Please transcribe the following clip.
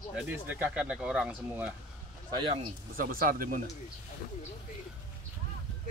Jadi sedekahkan ke orang semua. Sayang besar-besar timun.